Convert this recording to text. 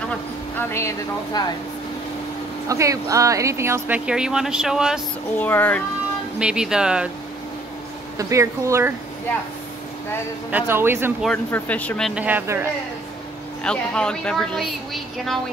On hand at all times. Okay, anything else back here you want to show us? Or maybe the beer cooler? Yes. That is That's always important for fishermen to have their alcoholic beverages. Normally, we